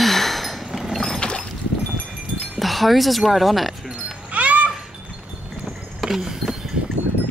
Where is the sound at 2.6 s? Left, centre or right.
Centre.